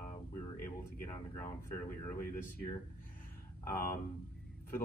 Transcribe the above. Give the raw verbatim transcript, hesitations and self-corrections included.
Uh, we were able to get on the ground fairly early this year. Um, for the